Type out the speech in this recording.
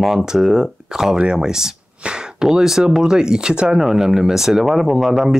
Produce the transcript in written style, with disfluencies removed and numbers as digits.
Mantığı kavrayamayız. Dolayısıyla burada iki tane önemli mesele var. Bunlardan bir